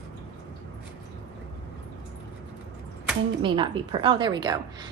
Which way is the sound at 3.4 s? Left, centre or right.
Centre.